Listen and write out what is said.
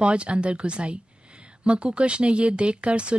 फौज अंदर घुस आई। मकूकश ने ये देखकर।